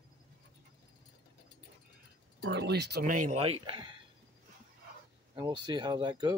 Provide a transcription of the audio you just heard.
Or at least the main light. And we'll see how that goes.